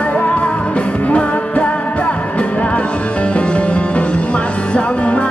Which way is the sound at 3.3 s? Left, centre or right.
Left.